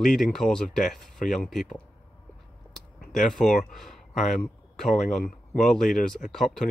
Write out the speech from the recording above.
Leading cause of death for young people. Therefore, I am calling on world leaders at COP23.